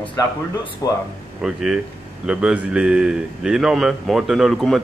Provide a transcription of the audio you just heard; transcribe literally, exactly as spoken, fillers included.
On se la coule douce, quoi. Ok. Le buzz, il est, il est énorme, hein. Moi, le commentaire.